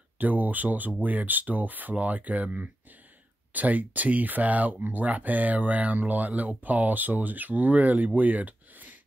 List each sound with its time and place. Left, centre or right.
0.2 s speech: right